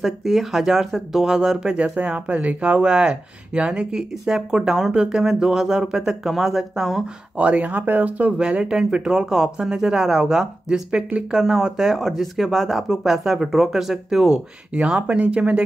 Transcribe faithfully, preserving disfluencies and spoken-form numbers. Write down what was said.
सकती है हज़ार से दो हज़ार रुपये जैसा यहाँ पर लिखा हुआ है, यानी कि इस ऐप को डाउनलोड करके मैं दो हज़ार रुपये तक कमा सकता हूँ। और यहाँ पर दोस्तों wallet and withdrawal का ऑप्शन नज़र आ रहा होगा, जिस पे क्लिक करना होता है और जिसके बाद आप लोग पैसा विड्रॉ कर सकते हो। यहाँ पर नीचे में देख।